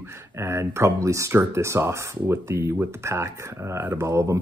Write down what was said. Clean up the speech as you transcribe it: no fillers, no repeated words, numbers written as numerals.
and probably start this off with the pack out of all of them.